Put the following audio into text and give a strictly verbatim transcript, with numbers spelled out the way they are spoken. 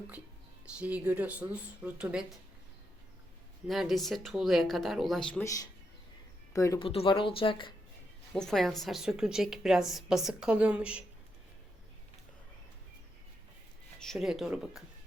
Şeyi görüyorsunuz, rutubet neredeyse tuğlaya kadar ulaşmış. Böyle bu duvar olacak. Bu fayanslar sökülecek. Biraz basık kalıyormuş. Şuraya doğru bakın.